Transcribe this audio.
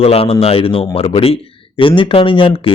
ാണെന്നായിരുന്നു മറുപടി. എന്നിട്ടാണ് ഞാൻ.